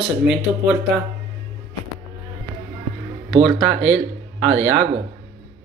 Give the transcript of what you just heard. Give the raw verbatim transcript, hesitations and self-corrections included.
Segmento porta, porta el adeago.